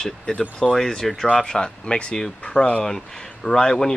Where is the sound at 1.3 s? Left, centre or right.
Left.